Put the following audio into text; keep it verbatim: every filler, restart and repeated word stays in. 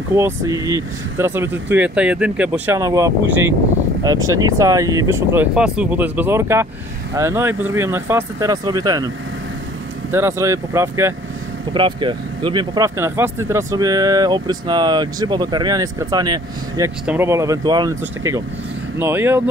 Kłos i, i teraz robię tu tę jedynkę, bo siano była później pszenica i wyszło trochę chwastów, bo to jest bez orka. No i zrobiłem na chwasty, teraz robię ten. Teraz robię poprawkę, poprawkę. Zrobiłem poprawkę na chwasty, teraz robię oprysk na grzyba, dokarmianie, skracanie, jakiś tam robal ewentualny, coś takiego. No i